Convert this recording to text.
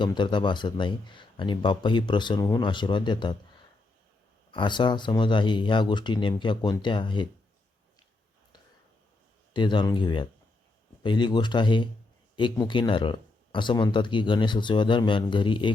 कमतरता भासत नाही आणि बाप्पाही प्रसन्न होऊन आशीर्वाद देतात असा समज आहे. ह्या गोष्टी नेमक्या कोणत्या आहेत ते जाणून घेऊयात. पहिली गोष्ट आहे एकमुखी नारळ. असं म्हणतात की गणेशोत्सवादरम्यान घरी एक